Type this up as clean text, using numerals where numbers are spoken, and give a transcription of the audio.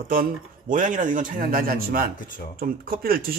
어떤 모양이라는 이건 차이가 나지 않지만 그쵸. 좀 커피를 드시.